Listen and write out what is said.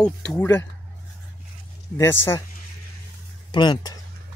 Altura dessa planta.